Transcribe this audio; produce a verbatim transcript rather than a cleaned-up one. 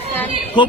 খুব।